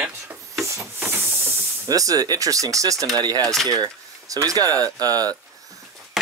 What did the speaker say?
This is an interesting system that he has here. So he's got a